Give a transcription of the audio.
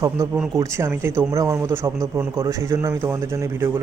স্বপ্ন পূরণ করছি, আমি চাই তোমরা আমার মতো স্বপ্ন পূরণ করো, সেই জন্য আমি তোমাদের জন্য ভিডিওগুলো।